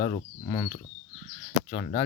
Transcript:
মন্ত্র। চণ্ডাল।